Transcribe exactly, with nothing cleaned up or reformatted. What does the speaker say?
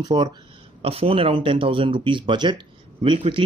For a phone around ten thousand rupees budget. We'll quickly